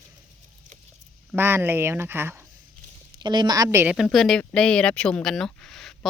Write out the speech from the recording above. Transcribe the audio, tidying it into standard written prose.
บ้านแล้วนะคะ ก็เลยมาอัปเดตให้เพื่อนๆได้รับชมกันเนาะเพราะ